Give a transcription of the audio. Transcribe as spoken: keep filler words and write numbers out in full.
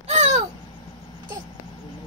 Oh.